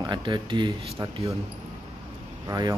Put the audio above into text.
Ada di Stadion Rayong.